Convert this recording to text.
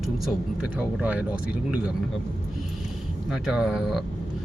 สูงๆเป็นเทาไรดอกสีเหลืองๆนะครับ น่าจะ